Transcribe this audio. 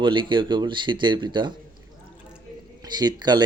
বলি, কেউ কেউ বলি শীতের পিঠা। শীতকালে।